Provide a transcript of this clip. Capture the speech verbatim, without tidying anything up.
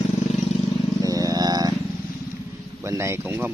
Thì bên đây cũng có.